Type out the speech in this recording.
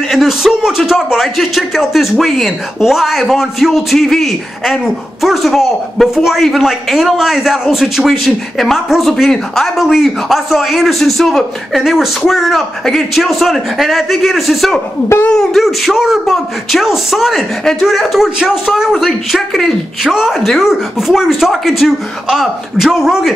And there's so much to talk about. I just checked out this weigh-in live on Fuel TV. And first of all, before I even like analyze that whole situation, in my personal opinion, I believe I saw Anderson Silva and they were squaring up against Chael Sonnen. And I think Anderson Silva, boom, dude, shoulder bump Chael Sonnen. And dude, afterwards, Chael Sonnen was like checking his jaw, dude, before he was talking to Joe Rogan.